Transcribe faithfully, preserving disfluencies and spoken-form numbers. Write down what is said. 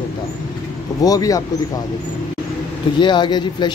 होता, तो वो अभी आपको दिखा देते हैं। तो ये आ गया जी फ्लैश।